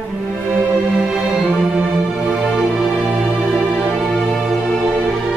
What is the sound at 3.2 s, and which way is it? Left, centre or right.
Music, centre.